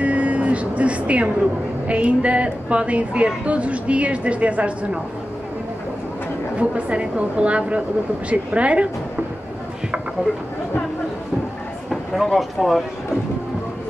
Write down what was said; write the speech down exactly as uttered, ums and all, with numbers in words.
De setembro ainda podem ver todos os dias das dez às dezanove. Vou passar então a palavra ao doutor Pacheco Pereira. Eu não gosto de falar.